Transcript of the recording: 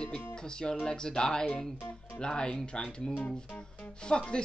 It because your legs are dying, lying, trying to move. Fuck this.